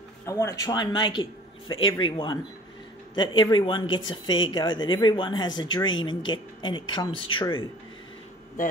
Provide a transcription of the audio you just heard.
I want to try and make it for everyone, that everyone gets a fair go, that everyone has a dream and it comes true.